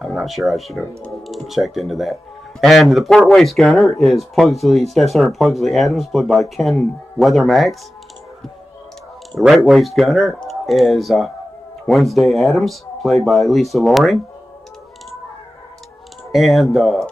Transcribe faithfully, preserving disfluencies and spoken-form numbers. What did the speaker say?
I'm not sure. I should have checked into that. And the port waist gunner is Pugsley, Staff Sergeant Pugsley Adams, played by Ken Weathermax. The right waist gunner is uh, Wednesday Addams, played by Lisa Loring. And the